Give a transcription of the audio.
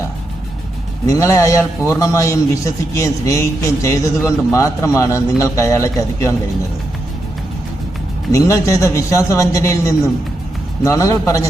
നിങ്ങളെ അയാൾ പൂർണ്ണമായും വിശ്വസിക്കുകയും സ്നേഹിക്കുകയും ചെയ്തതുകൊണ്ട് മാത്രമാണ് നിങ്ങൾക്ക് അയാളെ ചതിക്കുവാൻ കഴിഞ്ഞത്. നിങ്ങൾ ചെയ്ത വിശ്വാസവഞ്ചനയിൽ നിന്നും നുണകൾ പറഞ്ഞ്.